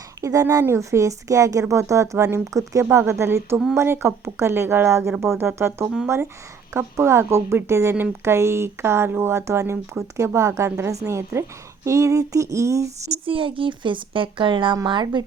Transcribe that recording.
ಇದನ್ನು ನೀವು ಫೇಸ್ಗೆ ಆಗಿರ್ಬೋದು ಅಥವಾ ನಿಮ್ಮ ಕುತ್ತಿಗೆ ಭಾಗದಲ್ಲಿ ತುಂಬಾ ಕಪ್ಪು ಕಲೆಗಳಾಗಿರ್ಬೋದು ಅಥವಾ ತುಂಬಾ ಕಪ್ಪು ಆಗೋಗ್ಬಿಟ್ಟಿದೆ ನಿಮ್ಮ ಕೈ ಕಾಲು ಅಥವಾ ನಿಮ್ಮ ಕುತ್ತಿಗೆ ಭಾಗ ಅಂದರೆ ಸ್ನೇಹಿತರೆ, ಈ ರೀತಿ ಈಸಿಯಾಗಿ ಫೇಸ್ ಪ್ಯಾಕ್ಗಳನ್ನ ಮಾಡಿಬಿಟ್ಟು.